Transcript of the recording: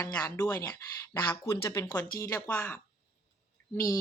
งานด้วยเนี่ยนะคะคุณจะเป็นคนที่เรียกว่า มี